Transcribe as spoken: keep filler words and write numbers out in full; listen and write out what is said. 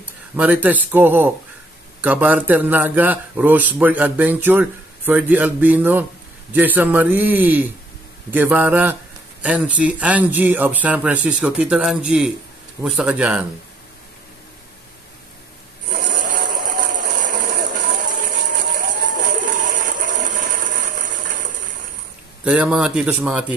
Marites Coho, Kabarter Naga, Roseburg Adventure, Ferdy Albino, Jessa Marie Guevara, and si Angie of San Francisco. Tita Angie, kumusta ka dyan? Kaya mga titos, mga